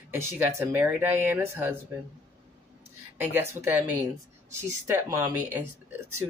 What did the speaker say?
And she got to marry Diana's husband. And guess what that means? She's stepmommy to